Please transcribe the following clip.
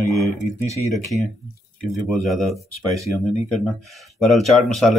ये इतनी सी ही रखी है क्योंकि बहुत ज़्यादा स्पाइसी हमने नहीं करना। बहरहाल चाट मसाले।